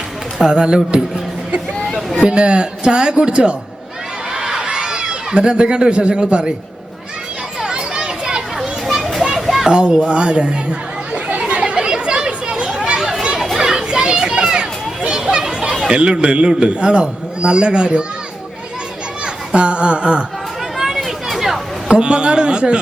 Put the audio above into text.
ആ, നല്ല കുട്ടി. പിന്നെ ചായ കുടിച്ചോ? എന്നിട്ട് എന്തൊക്കെയുണ്ട് വിശേഷങ്ങൾ പറയും. ഓ, അതെ. എല്ലാം ഉണ്ട്, എല്ലാം ഉണ്ട്. ആണോ? നല്ല കാര്യം. ആ ആ ആ കൊമ്പങ്ങാട് വിശേഷം.